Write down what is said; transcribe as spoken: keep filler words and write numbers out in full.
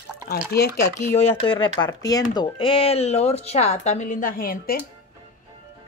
Así es que aquí yo ya estoy repartiendo el horchata, mi linda gente.